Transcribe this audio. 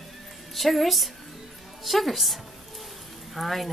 Sugars. Sugars. I know.